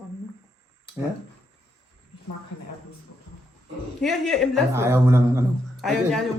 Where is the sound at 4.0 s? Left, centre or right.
Centre.